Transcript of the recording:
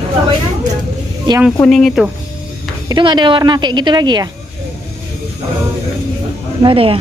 Yang kuning itu. Itu nggak ada warna kayak gitu lagi ya? Nggak ada ya?